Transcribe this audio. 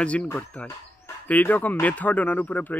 Imagine করতে হয়। তো এইরকম মেথড ওনার উপরে।